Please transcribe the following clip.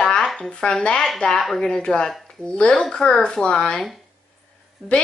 Dot, and from that dot we're going to draw a little curved line, big.